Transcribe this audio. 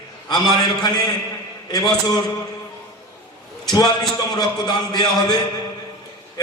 আমার এখানে এবছর 44তম রক্তদান দেওয়া হবে।